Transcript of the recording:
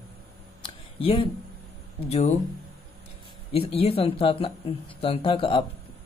यह संस्था का आप।